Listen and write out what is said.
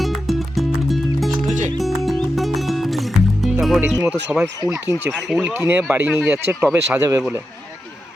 দেখো রীতিমতো সবাই ফুল কিনছে, ফুল কিনে বাড়ি নিয়ে যাচ্ছে, টবে সাজাবে বলে।